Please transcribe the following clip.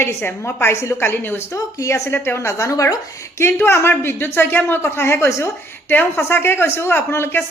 দিছে। মই পাইছিলোঁ কালি নিউজটো, কি আছিলে তেওঁ নাজানো বাৰু, কিন্তু আমাৰ বিদ্যুৎ শইকীয়া মই কথাহে কৈছোঁ, তেওঁ সঁচাকৈ কৈছোঁ, আপোনালোকে।